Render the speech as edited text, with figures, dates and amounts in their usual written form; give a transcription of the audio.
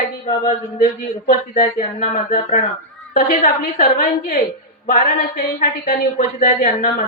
बाबा जुमदेवजी उपस्थित आहेत, यांना माझा प्रणाम. तसेच आपली सर्वांचे वाराणसी ह्या ठिकाणी उपस्थित आहेत, यांना माझा.